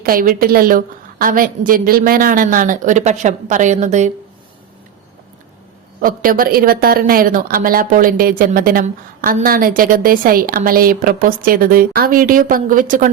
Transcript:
കൈവിട്ടില്ലല്ലോ, അവൻ ജെന്റിൽമാനാണെന്നാണ് ഒരു പക്ഷം പറയുന്നത്. ഒക്ടോബർ 26-നായിരുന്നു അമല പോളിന്റെ ജന്മദിനം. അന്നാണ് ജഗത് ദേശായി അമലയെ പ്രപ്പോസ് ചെയ്തത്. ആ വീഡിയോ പങ്കുവെച്ചുകൊണ്ട്.